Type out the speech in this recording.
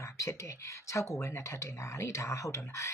ဖြစ်တယ်။6ကိုပဲနှစ်ထပ်တင်တာလေဒါဟုတ်တယ်မလား။